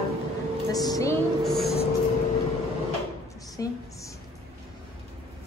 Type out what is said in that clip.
The sinks. The sinks.